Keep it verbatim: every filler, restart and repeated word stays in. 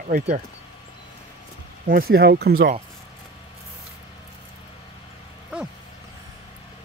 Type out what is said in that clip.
Right there. I wanna see how it comes off. Oh.